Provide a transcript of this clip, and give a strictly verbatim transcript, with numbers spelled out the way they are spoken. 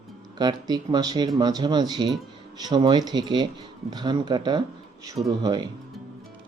কার্তিক মাসের মাঝামাঝি সময় থেকে ধান কাটা শুরু হয়।